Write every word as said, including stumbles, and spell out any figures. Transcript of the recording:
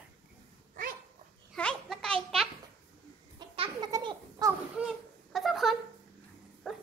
เฮ้ย เฮ้ยแล้วก็ไอ้กัด ไอ้กัดแล้วก็นี่โอ้นี่ทศพล